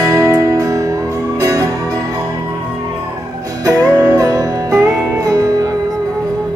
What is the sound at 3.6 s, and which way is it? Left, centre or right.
Music, right.